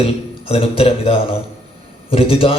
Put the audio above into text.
അതിനുത്തരം ഇതാണ്: ഒരു.